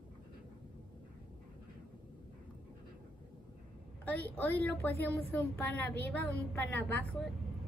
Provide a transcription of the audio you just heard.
Hoy lo pusimos un pan arriba, un pan abajo.